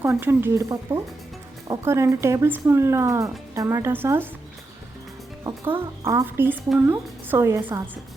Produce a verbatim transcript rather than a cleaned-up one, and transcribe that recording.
కొంచెం జీడిపప్పు, ఒక రెండు టేబుల్ స్పూన్ల టమాటా సాస్, ఒక half tea spoon soya sauce.